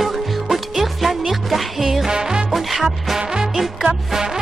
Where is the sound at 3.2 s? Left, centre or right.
Centre.